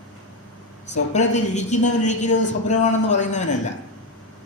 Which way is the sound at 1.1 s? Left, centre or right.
Centre.